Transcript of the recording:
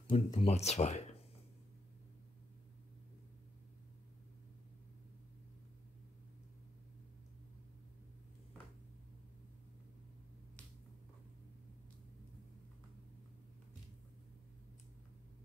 Und Nummer 2.